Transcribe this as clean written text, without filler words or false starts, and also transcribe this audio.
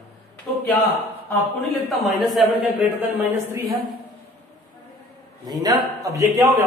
तो क्या आपको नहीं लगता -7 क्या ग्रेटर देन -3 है? नहीं ना। अब ये क्या हो गया?